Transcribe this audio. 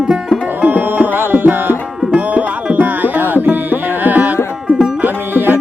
ও আল্লাহ, ও আল্লাহ, আমি এক।